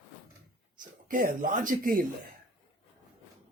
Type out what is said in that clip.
Okay, அது லாஜிக்கே இல்லை.